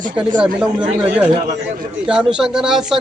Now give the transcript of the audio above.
ठिकाणी ग्रामीण उमेदवारी मिळाली आहे. त्या अनुषंगानं आज.